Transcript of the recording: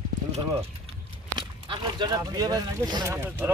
আপনার যেটা বিয়ে।